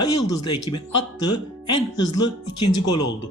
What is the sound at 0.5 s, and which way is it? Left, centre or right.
Speech, left.